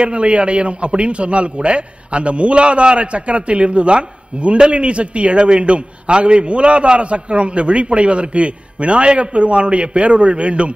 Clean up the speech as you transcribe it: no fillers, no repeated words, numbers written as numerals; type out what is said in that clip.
உயர்நிலையை அடையணும் அப்படின்னு சொன்னால் கூட அந்த மூலாதார சக்கரத்தில் இருந்துதான் குண்டலினி சக்தி எழ வேண்டும். ஆகவே மூலாதார சக்கரம் இந்த விழிப்படைவதற்கு விநாயக பெருமானுடைய பேரருள் வேண்டும்.